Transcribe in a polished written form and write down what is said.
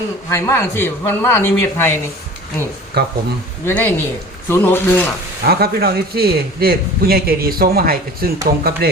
ให้มาจังซี่ เพิ่นมานิมิตให้นี่ นี่ ครับผม อยู่ในนี่ 061 อ่ะ เอาครับพี่น้องเอฟซี เลขผู้ใหญ่ใจดีส่งมาให้ ซึ่งตรงกับเลข